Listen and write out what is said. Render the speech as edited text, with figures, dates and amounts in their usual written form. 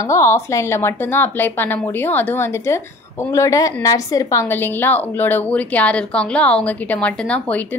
ஆஃப்லைனில் மட்டும்தான் அப்ளை பண்ண முடியும். அதுவும் வந்துட்டு உங்களோட நர்ஸ் இருப்பாங்க இல்லைங்களா, உங்களோட ஊருக்கு யார் இருக்காங்களோ அவங்கக்கிட்ட மட்டும்தான் போயிட்டு.